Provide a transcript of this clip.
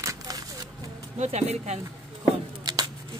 Not American corn.